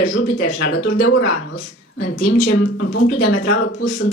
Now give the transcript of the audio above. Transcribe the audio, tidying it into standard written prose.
Jupiter și alături de Uranus, în timp ce în punctul diametral opus sunt